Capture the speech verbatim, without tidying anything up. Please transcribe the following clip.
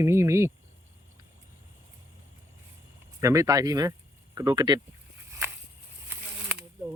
มีมี ยังไม่ตายที่ไหมกระโดดกระเด็ด หมด